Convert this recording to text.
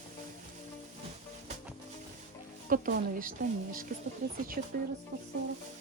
Котонові штанішки 134, 140.